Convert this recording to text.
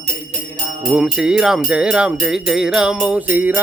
Om Sriram Jaya Ram Jai Jai Ram Om Sriram.